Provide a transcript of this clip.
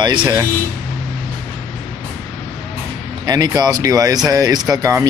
Device है, Anycast device है। इसका काम।